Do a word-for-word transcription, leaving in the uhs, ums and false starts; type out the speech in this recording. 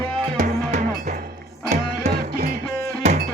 आरती.